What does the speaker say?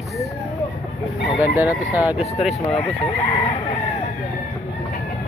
Maganda na to sa 2-3 mga boss, oh.